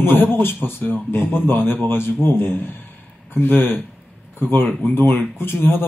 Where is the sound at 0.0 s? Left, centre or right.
Left.